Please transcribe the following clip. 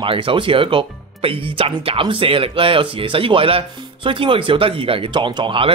埋其實好似有一個避震減卸力咧，有時其實呢個位咧，所以天光時好得意㗎，撞撞下咧。